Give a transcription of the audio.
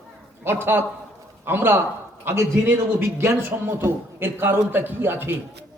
অর্থাৎ আমরা আগে জেনে নেব বিজ্ঞানসম্মত এর কারণটা কি আছে।